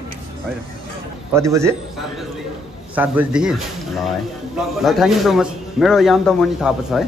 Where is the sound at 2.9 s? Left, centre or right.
Centre.